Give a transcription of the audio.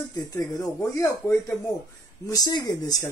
って言ってるけど、5ギガ超えても無制限でしか。